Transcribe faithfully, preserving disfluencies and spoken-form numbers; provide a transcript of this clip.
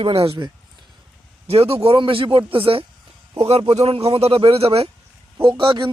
পরিমাণে আসবে। যেহেতু গরম বেশি পড়তেছে, পোকার প্রজনন ক্ষমতাটা বেড়ে যাবে, পোকা কিন্তু।